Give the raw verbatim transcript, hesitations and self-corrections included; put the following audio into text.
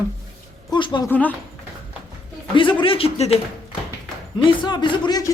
Koş balkona. Bizi buraya kilitledi. Nisa bizi buraya kilitledi.